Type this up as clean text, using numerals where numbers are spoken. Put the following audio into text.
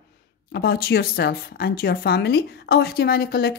About yourself and your family، أو احتمال يقول لك.